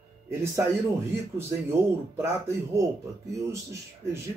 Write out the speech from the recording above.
Eles saíram ricos em ouro, prata e roupa, que os egípcios